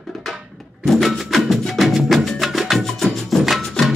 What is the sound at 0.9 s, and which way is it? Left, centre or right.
Music, centre.